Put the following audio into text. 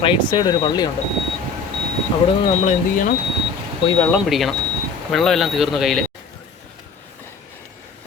Right side ഒരു പള്ളിയുണ്ട്. അവിടെ നിന്ന് നമ്മൾ എന്ത് ചെയ്യണം? പോയി വെള്ളം പിടിക്കണം. വെള്ളമെല്ലാം തീർന്നു കയ്യിൽ.